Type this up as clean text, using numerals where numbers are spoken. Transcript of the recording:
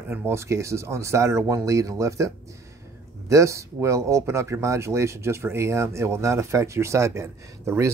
In most cases, unsolder one lead and lift it. This will open up your modulation just for AM. It will not affect your sideband. The reason